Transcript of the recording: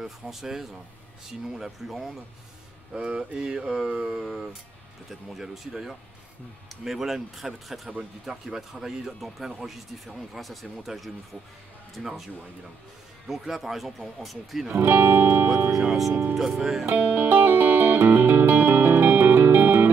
Française, sinon la plus grande, et peut-être mondiale aussi d'ailleurs. Mais voilà une très très très bonne guitare qui va travailler dans plein de registres différents grâce à ses montages de micros, DiMarzio hein, évidemment. Donc là par exemple en son clean, on voit que j'ai un son tout à fait.